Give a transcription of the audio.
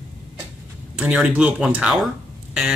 And he already blew up one tower.